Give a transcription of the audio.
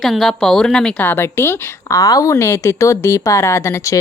పౌర్ణమి కాబట్టి ఆవు నేతితో దీపారాధన.